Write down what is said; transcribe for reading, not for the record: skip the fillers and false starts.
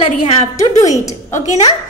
You have to do it. ఓకేనా?